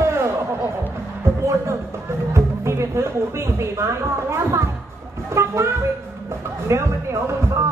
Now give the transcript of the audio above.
วนหนึ่ง พี่ไปซื้อหมูปิ้งสี่ไม้ บอกแล้วไป จัดการ เนื้อมันเหนียวมึงชอบ